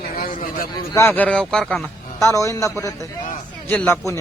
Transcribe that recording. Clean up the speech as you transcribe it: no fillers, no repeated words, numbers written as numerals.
घागरगाव कारखाना, तालुका इंदापूर येत, जिल्हा पुणे.